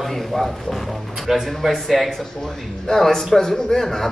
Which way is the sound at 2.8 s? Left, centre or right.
Centre.